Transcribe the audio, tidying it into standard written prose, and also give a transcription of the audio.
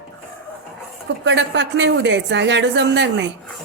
खूप कडक पाक नाही होऊ द्यायचा, लाडू जमणार नाही.